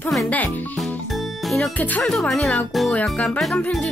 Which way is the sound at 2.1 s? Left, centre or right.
Centre.